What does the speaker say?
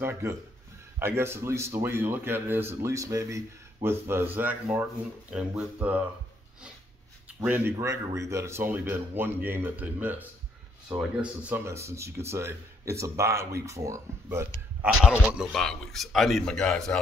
Not good. I guess at least the way you look at it is at least maybe with Zack Martin and with Randy Gregory that it's only been one game that they missed. So I guess in some essence you could say it's a bye week for them. But I don't want no bye weeks. I need my guys out.